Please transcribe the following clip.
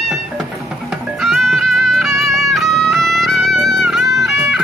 (no speech)